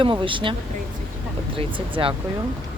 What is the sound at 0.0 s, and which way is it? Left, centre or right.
Speech, right.